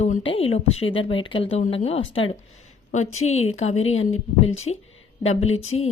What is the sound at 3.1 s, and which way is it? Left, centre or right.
Speech, left.